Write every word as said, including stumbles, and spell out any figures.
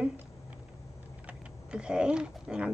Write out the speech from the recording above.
Okay, then I'm